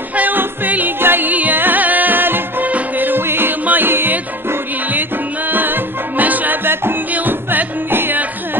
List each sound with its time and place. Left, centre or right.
0.1 s music: right
7.1 s music: right